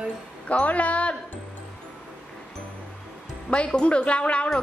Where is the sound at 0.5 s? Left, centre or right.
Left.